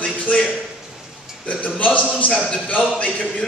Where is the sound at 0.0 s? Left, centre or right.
Left.